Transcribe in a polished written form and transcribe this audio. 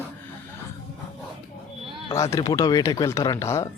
రాత్రిపూట వేటకు వెళ్తారంట.